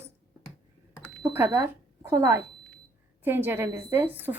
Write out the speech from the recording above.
Bu kadar kolay. Tenceremizde su.